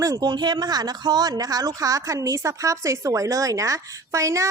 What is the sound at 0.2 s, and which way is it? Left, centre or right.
A woman's voice, right.